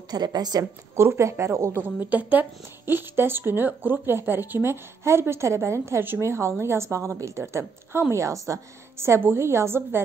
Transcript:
Tələbəsi. Qrup rəhbəri olduğu müddətdə ilk dərs günü qrup rəhbəri kimi hər bir tələbənin tərcümeyi halını yazmağını bildirdi. Hamı yazdı. Səbuhi yazıb.